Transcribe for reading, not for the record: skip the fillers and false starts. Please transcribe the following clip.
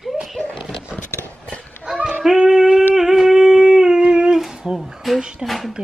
Who is she talking to?